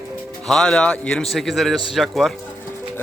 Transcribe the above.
Hala 28 derece sıcak var.